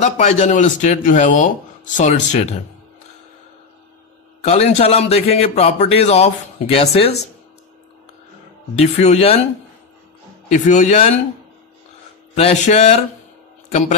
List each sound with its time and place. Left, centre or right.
0.0 s a man's voice: left
4.4 s a man's voice: left
8.7 s a man's voice: left
10.5 s a man's voice: left
12.4 s a man's voice: left